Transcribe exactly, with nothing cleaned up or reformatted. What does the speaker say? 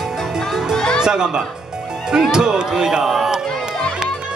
さあガンバ、うんと届いた。